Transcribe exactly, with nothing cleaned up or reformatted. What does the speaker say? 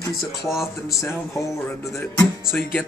Piece of cloth and sound hole or under there, so you get.